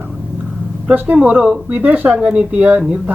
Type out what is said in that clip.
ಪ್ರಶ್ನೆ 3, ವಿದೇಶಾಂಗ ನೀತಿಯ ನಿರ್ಧಾರ.